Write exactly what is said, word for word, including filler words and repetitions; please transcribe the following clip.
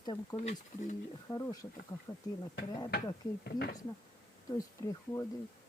Там колись при... хороша така хатина, крепка, кирпічна, хтось приходив.